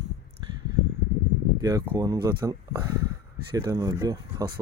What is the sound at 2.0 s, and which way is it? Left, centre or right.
Speech, centre.